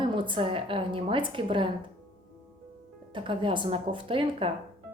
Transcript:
Це німецький бренд. Така в'язана кофтинка.